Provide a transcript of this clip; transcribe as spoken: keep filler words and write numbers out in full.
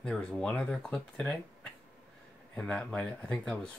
There was one other clip today, and that might, I think that was.